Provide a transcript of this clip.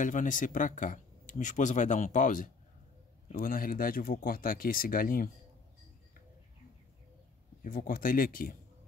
Ele vai nascer pra cá. Minha esposa vai dar um pause. Na realidade, eu vou cortar aqui esse galinho. Eu vou cortar ele aqui.